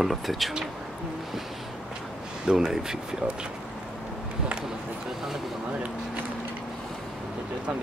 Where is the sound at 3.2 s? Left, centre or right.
Right.